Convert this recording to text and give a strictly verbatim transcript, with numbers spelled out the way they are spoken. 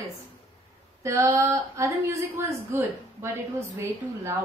The other music was good, but it was way too loud.